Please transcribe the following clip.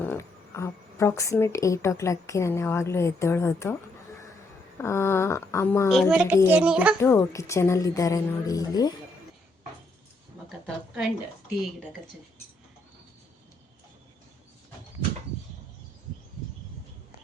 Approximate 8 ಓ ಕ್ಲಾಕ್ಗೆ ನಾನು ಯಾವಾಗಲೂ ಎದ್ದೇಳೋದು. ಅಮ್ಮ ಆಲ್ರೆಡಿ ಎದ್ಬಿಟ್ಟು ಕಿಚನಲ್ಲಿದ್ದಾರೆ ನೋಡಿ ಇಲ್ಲಿ. ಮಕ್ಕ ತೊಳ್ಕೊಂಡು ಟೀ ಗಿಡ ಕಚ್ಚಿನಿ.